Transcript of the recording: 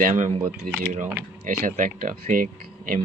RAM এবং 32 GB ROM. এর সাথে একটা ফেক।